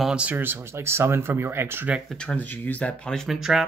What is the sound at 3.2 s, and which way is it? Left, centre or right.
Speech, centre.